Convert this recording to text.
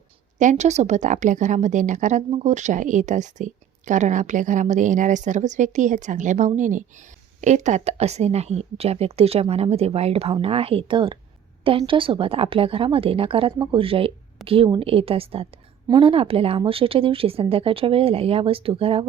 त्यांच्यासोबत आपल्या घरामध्ये नकारात्मक ऊर्जा येत असते. कारण आपल्या घरामध्ये येणाऱ्या सर्वच व्यक्ती ह्या चांगल्या भावनेने येतात असे नाही. ज्या व्यक्तीच्या मनामध्ये वाईट भावना आहे तर त्यांच्यासोबत आपल्या घरामध्ये नकारात्मक ऊर्जा घेऊन येत असतात. म्हणून आपल्याला अमावस्येच्या दिवशी संध्याकाळच्या वेळेला या वस्तू घरावर.